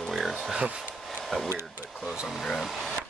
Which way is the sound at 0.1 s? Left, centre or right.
Centre.